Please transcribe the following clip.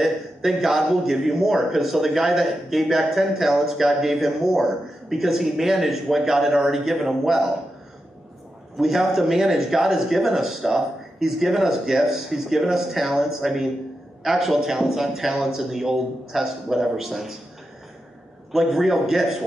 It, then God will give you more. Because so the guy that gave back 10 talents, God gave him more because he managed what God had already given him well. We have to manage. God has given us stuff. He's given us gifts. He's given us talents. I mean, actual talents, not talents in the Old Testament, whatever sense. Like real gifts.